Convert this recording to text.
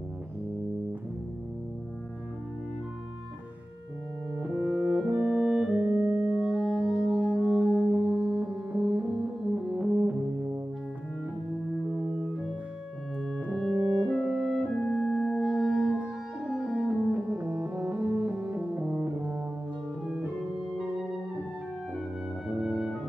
(no speech)